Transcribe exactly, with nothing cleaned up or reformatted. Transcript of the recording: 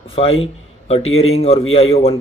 Five, tearing or V I O one.